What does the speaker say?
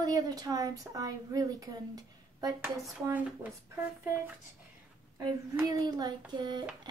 All the other times I really couldn't, but this one was perfect. I really like it.